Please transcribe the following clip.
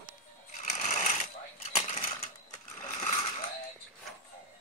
Glad to come home.